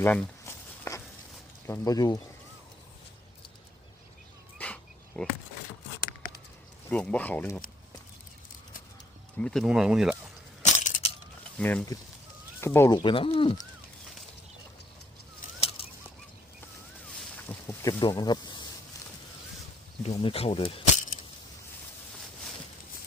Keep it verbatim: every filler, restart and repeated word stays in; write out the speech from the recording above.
ลัน ลันบ่อยู่ โอ้ย ดวงบ่เข้าเลยครับ มีแต่หนูหน่อยมันนี่แหละ แม่มันก็ ก็เบาลูกไปนะ ผมเก็บดวงกันครับ ดวงไม่เข้าเลย